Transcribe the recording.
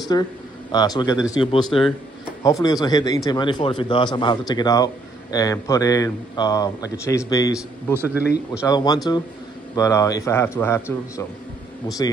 So we got this new booster. Hopefully it's gonna hit the intake manifold. If it does, I'm gonna have to take it out and put in like a chase base booster delete, which I don't want to, but if I have to, I have to. So we'll see.